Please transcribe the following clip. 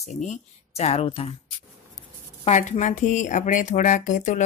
એની ચારુતા. પાઠમાંથી આપણે થોડા કહેતું.